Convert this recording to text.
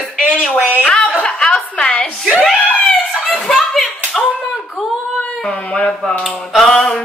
Anyway. I'll smash. Bitch, you drop it. Oh my god. What about?